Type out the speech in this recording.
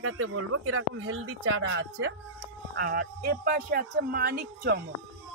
দেখাতে বলবো কিরকম হেলদি চারা আছে। আর এ পাশে আছে মানিক চমক।